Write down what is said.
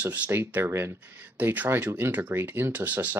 State they're in, they try to integrate into society.